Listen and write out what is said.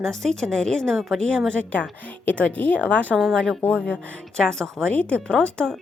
Насичене різними подіями життя, і тоді вашому малюкові часу хворіти просто.